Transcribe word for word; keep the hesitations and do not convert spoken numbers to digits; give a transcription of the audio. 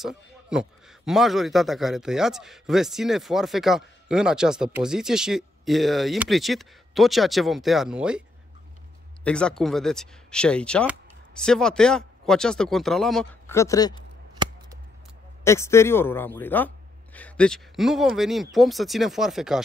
Nu. Majoritatea care tăiați veți ține foarfeca în această poziție și e, implicit tot ceea ce vom tăia noi, exact cum vedeți și aici, se va tăia cu această contralamă către exteriorul ramurii, da? Deci nu vom veni în pom să ținem foarfeca.